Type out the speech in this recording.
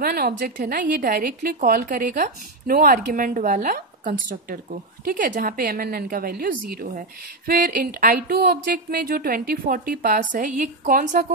Object है ना, ये डायरेक्टली कॉल करेगा नो आर्ग्यूमेंट वाला कंस्ट्रक्टर को, ठीक है, जहाँ पे m n n का वैल्यू 0 है। फिर I2 object में जो 2040 पास है, ये कौन सा को